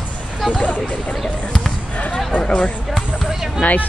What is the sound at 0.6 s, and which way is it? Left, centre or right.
Speech, left.